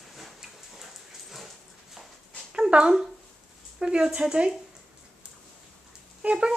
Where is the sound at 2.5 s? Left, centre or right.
Centre.